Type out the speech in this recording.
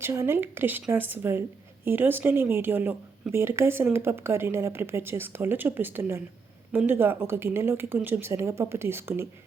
Channel Krishna's world. ఈరోజు నేను ఈ వీడియోలో బీరకాయ శనగపప్పు కర్రీని ఎలా ప్రిపేర్ చేసుకోవాలో చూపిస్తున్నాను. ముందుగా ఒక గిన్నెలోకి కొంచెం శనగపప్పు తీసుకుని